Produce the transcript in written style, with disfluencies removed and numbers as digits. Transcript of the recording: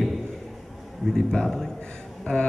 Really badly.